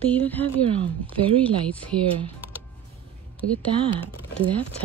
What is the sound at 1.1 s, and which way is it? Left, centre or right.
Speech, centre.